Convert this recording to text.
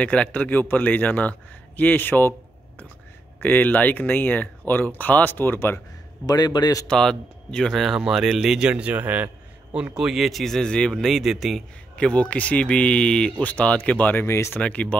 Character के ऊपर ले जाना, ये शौक़ के लायक नहीं है। और ख़ास तौर पर बड़े बड़े उस्ताद जो हैं, हमारे लेजेंड जो हैं, उनको ये चीज़ें ज़ेब नहीं देती कि वो किसी भी उस्ताद के बारे में इस तरह की बात।